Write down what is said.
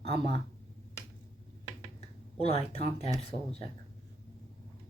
Ama olay tam tersi olacak.